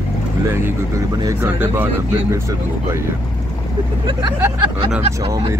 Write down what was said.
लेंगे तो तकरीबन 1 घंटे बाद हमें फिर से धूप आई है, वरना हम छाँव में।